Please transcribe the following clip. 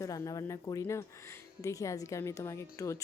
তো রান্নাবান্না করি না, দেখি আজকে আমি তোমাকে একটু।